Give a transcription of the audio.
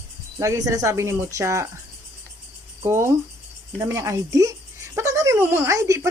Lagi sinasabi ni Mucha, kung ang dami niyang ID. Ba't ang dami mo mga ID?